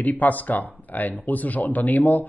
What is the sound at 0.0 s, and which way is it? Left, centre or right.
A man's voice, left.